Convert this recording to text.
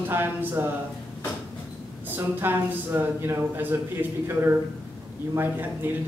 Sometimes, you know, as a PHP coder, you might have needed